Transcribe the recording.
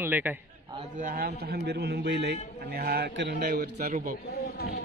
आणलंय काय? आज हा आमचा हंबीर म्हणून बैल आहे आणि हा करण ड्रायव्हरचा रुबाब.